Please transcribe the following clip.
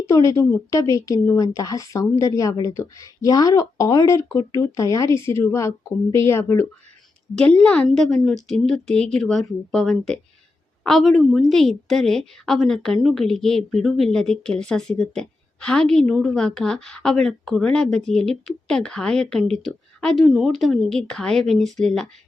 ತೊಳೆದು ಮುಟ್ಟಬೇಕೆನ್ನುವಂತಹ ಸೌಂದರ್ಯ ಅವಳದು. ಯಾರೋ ಆರ್ಡರ್ ಕೊಟ್ಟು ತಯಾರಿಸಿರುವ ಗೊಂಬೆಯೇ ಅವಳು. ಎಲ್ಲ ಅಂದವನ್ನು ತಿಂದು ತೇಗಿರುವ ರೂಪವಂತೆ. ಅವಳು ಮುಂದೆ ಇದ್ದರೆ ಅವನ ಕಣ್ಣುಗಳಿಗೆ ಬಿಡುವಿಲ್ಲದೆ ಕೆಲಸ ಸಿಗುತ್ತೆ. ಹಾಗೆ ನೋಡುವಾಗ ಅವಳ ಕೊರಳ ಬದಿಯಲ್ಲಿ ಪುಟ್ಟ ಗಾಯ ಕಂಡಿತು. ಅದು ನೋಡಿದವನಿಗೆ ಗಾಯವೆನಿಸಲಿಲ್ಲ.